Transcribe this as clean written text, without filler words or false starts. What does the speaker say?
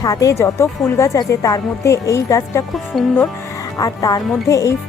ছাদে যত ফুল গাছ আছে তার মধ্যে এই গাছটা খুব সুন্দর, আর তার মধ্যে এই